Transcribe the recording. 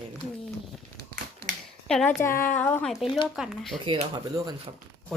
นี่ เดี๋ยวเราจะเอาหอยไปลวกก่อนนะคะ โอเคเราหอยไปลวกกันครับ